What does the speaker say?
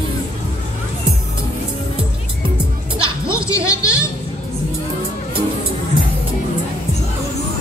Na, hoch die Hände.